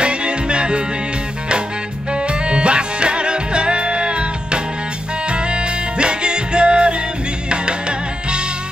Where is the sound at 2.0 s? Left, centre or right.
Right.